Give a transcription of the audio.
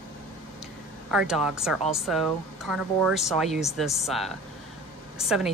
Our dogs are also carnivores, so I use this 70.